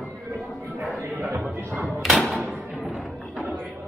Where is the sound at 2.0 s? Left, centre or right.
Centre.